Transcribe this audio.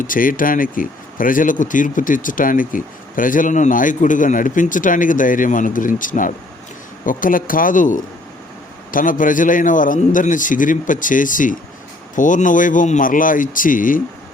చేయటానికి, ప్రజలకు తీర్పు తీర్చటానికి, ప్రజలను నాయకుడిగా నడిపించటానికి ధైర్యం అనుగ్రహించినాడు. ఒక్కలకు కాదు, తన ప్రజలైన వారందరినీ చిగురింప చేసి పూర్ణ వైభవం మరలా ఇచ్చి.